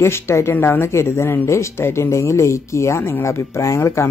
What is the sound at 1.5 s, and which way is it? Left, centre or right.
Speech, left.